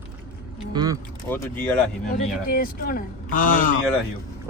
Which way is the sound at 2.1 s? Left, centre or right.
Left.